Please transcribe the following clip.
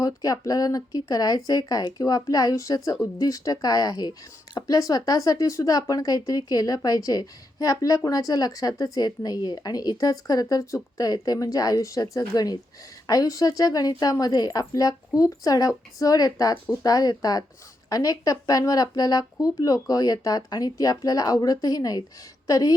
आहोत की आपल्याला नक्की करायचं आहे काय किंवा आपल्या आयुष्याचं उद्दिष्ट काय आहे, आपल्या स्वतःसाठी सुद्धा आपण काहीतरी केलं पाहिजे, हे आपल्या कुणाच्या लक्षातच येत नाही आहे. आणि इथंच खरं तर चुकतं आहे ते म्हणजे आयुष्याचं गणित. आयुष्याच्या गणितामध्ये आपल्या खूप चढ येतात, उतार येतात, अनेक टप्प्यांवर आपल्याला खूप लोकं येतात आणि ती आपल्याला आवडतही नाहीत, तरीही.